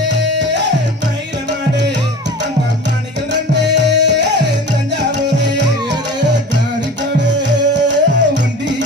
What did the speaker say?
மயில மாடு அந்த மணிகள் ரெண்டு தஞ்சாவூர். காரிக்கடே வண்டி.